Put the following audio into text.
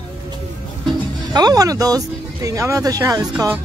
I want one of those things. I'm not sure how it's called.